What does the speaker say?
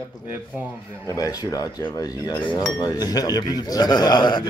Mais prends un verre. Eh ben celui-là, tiens, vas-y, allez, hein, vas-y. Il n'y a plus de petits.